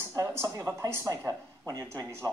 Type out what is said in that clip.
Something of a pacemaker when you're doing these long.